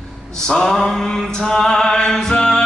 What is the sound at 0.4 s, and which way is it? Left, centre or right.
Mantra, centre.